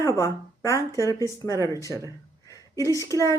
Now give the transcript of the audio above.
Merhaba, ben terapist Meral Uçarı. İlişkiler.